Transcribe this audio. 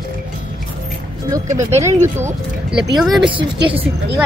Los que me ven en YouTube, le pido que se suscriban.